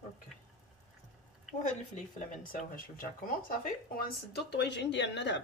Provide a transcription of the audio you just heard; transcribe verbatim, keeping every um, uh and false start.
OK، وهاد الفليفله ما نساوهاش لجاكومو. صافي، وغنسدو الطويجين ديالنا دابا.